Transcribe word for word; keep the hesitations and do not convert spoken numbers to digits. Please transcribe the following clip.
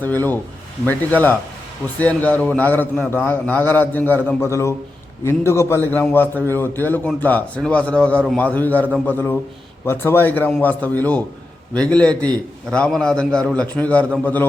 వాస్తవ్యులు మెటికల హుస్సేన్ గారు, నాగరత్న నాగరాజ్యం గారి దంపతులు, ఇందుగుపల్లి గ్రామ వాస్తవ్యులు తేలుకుంట్ల శ్రీనివాసరావు గారు, మాధవి గారి దంపతులు, వత్సవాయి గ్రామ వాస్తవ్యులు వెగిలేటి రామనాథం గారు, లక్ష్మీ గారి దంపతులు.